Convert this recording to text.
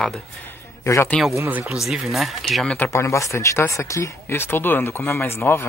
Eu já tenho algumas, inclusive, né, que já me atrapalham bastante. Então essa aqui eu estou doando, como é mais nova.